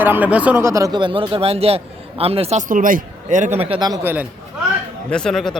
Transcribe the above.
আপনি বেসনের কথাটা কইবেন, মনে করবেন যে আপনার শাস্তুল ভাই এরকম একটা দাম কইলেন, বেসনের কথা।